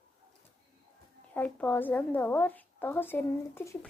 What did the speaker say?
Yelpazem de var. Daha serinletici bir